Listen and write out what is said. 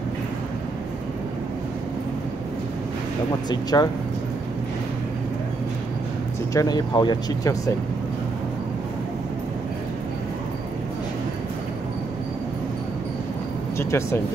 Lawv muaj txiv tsawb, txiv tsawb no ib phaus yog 50 xees. 50 xees.